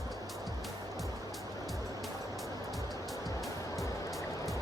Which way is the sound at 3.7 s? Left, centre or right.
Left.